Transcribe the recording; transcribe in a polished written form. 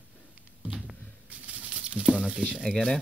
Itt van a kis egere.